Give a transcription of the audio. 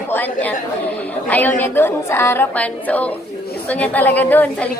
Upuan niya. Ayaw niya doon sa harapan. So, gusto niya talaga doon sa likod.